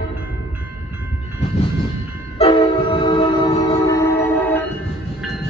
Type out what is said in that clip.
(no speech)